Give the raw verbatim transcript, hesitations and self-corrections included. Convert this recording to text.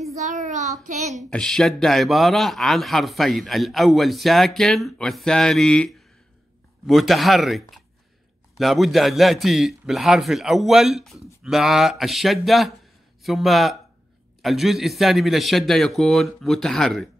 ذرة. الشدة عبارة عن حرفين، الأول ساكن والثاني متحرك. لابد أن نأتي بالحرف الأول مع الشدة، ثم الجزء الثاني من الشدة يكون متحرك.